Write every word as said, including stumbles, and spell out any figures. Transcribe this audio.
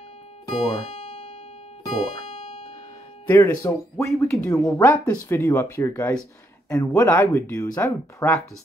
four, four. There it is. So what we can do, we'll wrap this video up here, guys. And what I would do is I would practice.